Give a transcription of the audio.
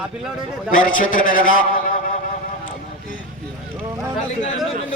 వారి చేతుల మీదుగా.